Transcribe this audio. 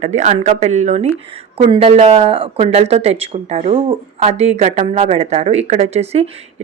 అనకాపల్లిలోని కుండలతో తెచ్చుకుంటారు. అది ఘటంలా పెడతారు. ఇక్కడ వచ్చేసి.